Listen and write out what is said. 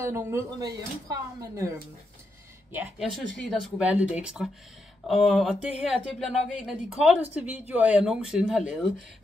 Nogle nødder med hjemmefra, men ja, jeg synes lige, der skulle være lidt ekstra. Og det her, det bliver nok en af de korteste videoer, jeg nogensinde har lavet.